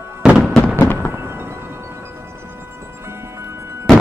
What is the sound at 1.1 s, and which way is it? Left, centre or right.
Music, right.